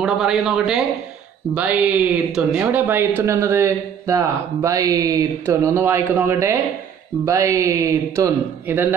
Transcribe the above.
കൂടെ പറയും നോക്കട്ടെ. ബൈത്തുൻ. എവിടെ ബൈത്തുൻ എന്നത്? ദാ ബൈത്തുൻ. ഒന്ന് വായിക്കും നോക്കട്ടെ. ബൈത്തുൻ. ഇതെന്താ?